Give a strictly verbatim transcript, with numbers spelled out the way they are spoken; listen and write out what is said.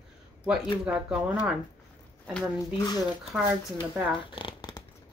what you've got going on. And then these are the cards in the back.